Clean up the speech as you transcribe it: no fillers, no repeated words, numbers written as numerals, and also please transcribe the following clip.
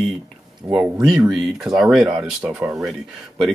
Reread, because I read all this stuff already, but it